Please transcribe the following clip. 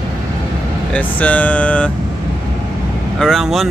It's around 1